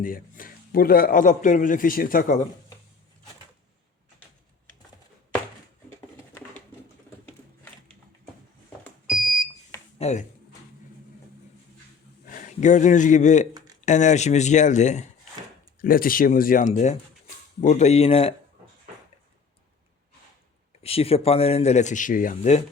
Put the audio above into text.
Diye. Burada adaptörümüzün fişini takalım. Evet. Gördüğünüz gibi enerjimiz geldi. LED ışığımız yandı. Burada yine şifre panelinin de LED ışığı yandı.